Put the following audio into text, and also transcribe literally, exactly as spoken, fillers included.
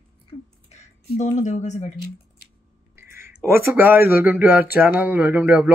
दोनों देखो कैसे बैठे हुए। What's up guys, welcome to our channel, welcome to our vlog.